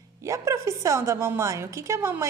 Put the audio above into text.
E a profissão da mamãe? O que que a mamãe